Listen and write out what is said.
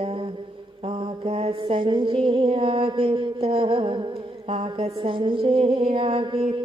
ಆಗ ಸಂಜೆ ಆಗಿತ್ತ, ಆಗ ಸಂಜೆ ಆಗಿತ್ತ.